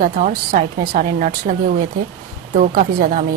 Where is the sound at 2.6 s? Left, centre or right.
Right.